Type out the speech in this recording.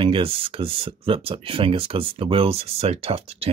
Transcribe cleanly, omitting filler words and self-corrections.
Fingers, because it rips up your fingers because the wheels are so tough to turn.